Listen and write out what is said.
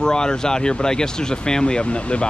Otters out here, but I guess there's a family of them that live out.